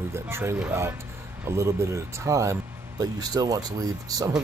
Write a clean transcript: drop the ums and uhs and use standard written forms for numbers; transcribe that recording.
Move that trailer out a little bit at a time, but you still want to leave some of